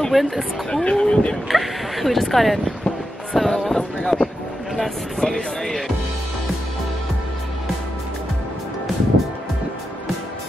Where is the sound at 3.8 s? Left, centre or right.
Centre.